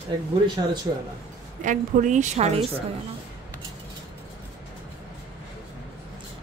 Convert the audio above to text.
1 ভরি 6.5 আনা। 1 ভরি 6.5 আনা।